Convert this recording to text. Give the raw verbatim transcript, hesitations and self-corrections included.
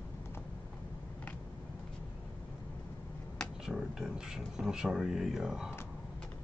It's a redemption. I'm sorry, a, uh,